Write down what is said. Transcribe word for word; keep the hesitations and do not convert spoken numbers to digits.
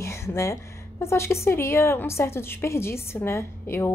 né? Mas eu acho que seria um certo desperdício, né? Eu